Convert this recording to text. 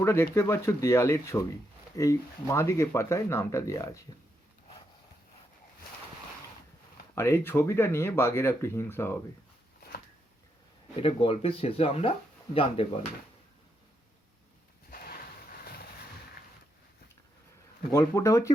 ওটা দেখতে পাচ্ছ দেয়ালের ছবি, এই বাঁদিকে পাতায় নামটা দেওয়া আছে। আর এই ছবিটা নিয়ে বাঘের একটু হিংসা হবে, এটা গল্পের শেষে আমরা জানতে পারব। গল্পটা হচ্ছে।